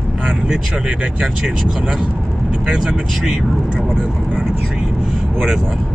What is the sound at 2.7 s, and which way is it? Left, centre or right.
Speech, centre.